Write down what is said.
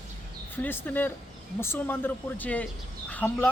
ফিলিস্তিনের মুসলমানদের উপর যে হামলা।